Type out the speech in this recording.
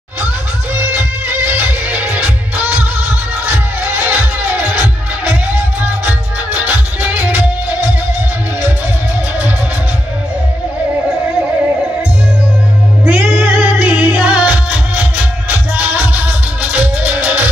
दिल दिया।